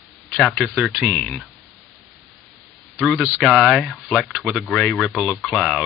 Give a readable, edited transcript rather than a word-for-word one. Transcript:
Chapter 13. Through the sky, flecked with a gray ripple of cloud,